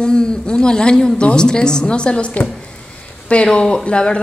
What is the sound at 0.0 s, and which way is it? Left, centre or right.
A woman's voice, centre.